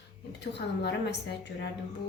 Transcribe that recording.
Bütün xanımlara məsləhət görərdim. Bu